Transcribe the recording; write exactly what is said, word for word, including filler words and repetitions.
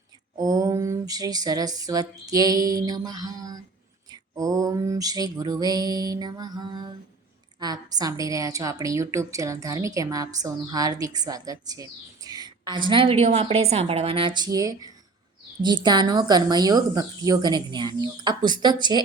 ઓમ શ્રી સરસ્વત્યૈ નમઃ. ઓમ શ્રી ગુરુવે નમઃ. આપ સાંભળી રહ્યા છો આપણી યુટ્યુબ ચેનલ ધાર્મિક, એમાં આપ સૌનું હાર્દિક સ્વાગત છે. આજના વિડીયોમાં આપણે સાંભળવાના છીએ ગીતાનો કર્મયોગ, ભક્તિયોગ અને જ્ઞાનયોગ. આ પુસ્તક છે.